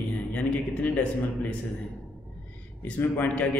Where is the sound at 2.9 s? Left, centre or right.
Left.